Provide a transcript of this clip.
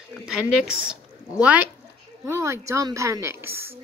Appendix? What? More like dumb appendix.